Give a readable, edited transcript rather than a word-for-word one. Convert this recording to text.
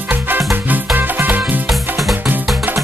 (no speech)